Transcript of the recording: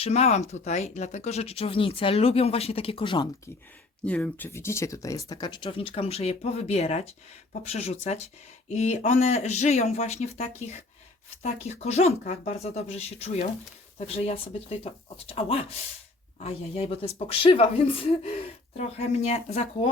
Trzymałam tutaj, dlatego że dżdżownice lubią właśnie takie korzonki. Nie wiem, czy widzicie, tutaj jest taka dżdżowniczka, muszę je powybierać, poprzerzucać i one żyją właśnie w takich korzonkach, bardzo dobrze się czują. Także ja sobie tutaj to... Ała! Ajajaj, bo to jest pokrzywa, więc trochę mnie zakłuło.